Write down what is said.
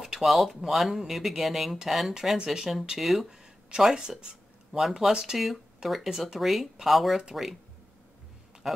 12, 1, new beginning, 10, transition, 2, choices. 1 plus 2 3 is a 3, power of 3.